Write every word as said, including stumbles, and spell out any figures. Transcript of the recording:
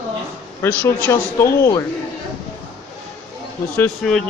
Прийшов час столової. Ось ось сьогодні.